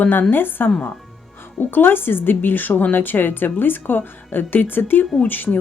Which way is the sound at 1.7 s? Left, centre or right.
Left.